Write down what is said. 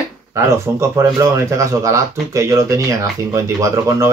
Claro, Funkos, por ejemplo, en este caso Galactus, que ellos lo tenían a 54,90.